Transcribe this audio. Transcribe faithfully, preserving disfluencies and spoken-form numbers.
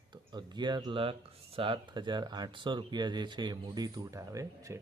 તો અગિયાર લાખ સાત હજાર આઠસો રૂપિયા જે છે એ મૂડી તૂટ આવે છે.